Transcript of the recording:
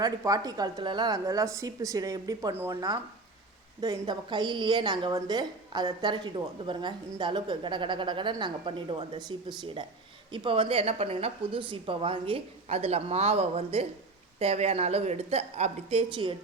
முன்னாடி பாட்டி காலத்துலலாம் நாங்கள்லாம் சீப்பு சீடை எப்படி பண்ணுவோன்னா, இந்த கையிலேயே நாங்கள் வந்து அதை திரட்டிடுவோம். இது பாருங்கள், இந்த அளவுக்கு கட கட கட கடன்னு நாங்கள் பண்ணிவிடுவோம் அந்த சீப்பு சீடை. இப்போ வந்து என்ன பண்ணுங்கன்னா, புது சீப்பை வாங்கி அதில் மாவை வந்து தேவையான அளவு எடுத்து அப்படி தேய்ச்சி.